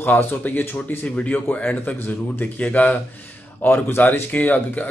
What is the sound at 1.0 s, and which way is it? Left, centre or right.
Speech, left.